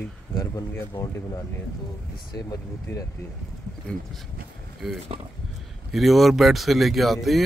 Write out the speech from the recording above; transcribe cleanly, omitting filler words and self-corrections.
घर बन गया, बाउंड्री बनानी है तो इससे मजबूती रहती है। रिवर बेड से लेके आते हैं।